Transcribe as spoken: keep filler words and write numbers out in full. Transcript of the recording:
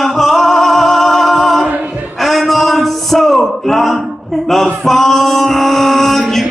Heart, and I'm so glad that I found you.